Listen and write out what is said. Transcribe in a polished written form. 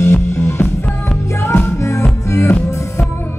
From your mouth you.